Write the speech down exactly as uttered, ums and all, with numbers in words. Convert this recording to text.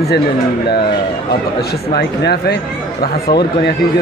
ننزل شو اسمها هي كنافه، راح نصوركم يا فيديو.